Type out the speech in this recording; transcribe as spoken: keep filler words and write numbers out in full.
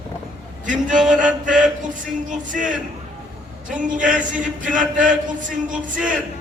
김정은한테 굽신굽신, 중국의 시진핑한테 굽신굽신.